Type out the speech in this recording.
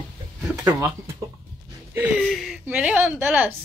Te mato. Me he levantado a las